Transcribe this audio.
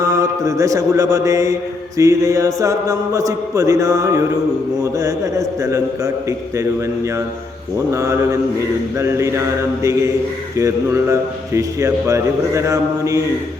ത്രിദശകുലപതേ സീതയാ സാർദ്ധം വസിപ്പതിനായൊരു മോദകരസ്ഥലം കാട്ടിത്തരുവൻ ഞാൻ. പോന്നാലുമെന്നിരുന്നള്ളിനാനന്തികെ ചേർന്നുള്ള ശിഷ്യ പരിവൃതനാം മുനി.